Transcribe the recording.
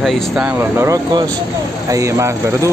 Ahí están los lorocos, hay más verduras.